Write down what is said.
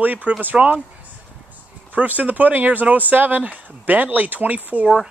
Believe, prove us wrong. Proof's in the pudding. Here's an 07 Bentley 24.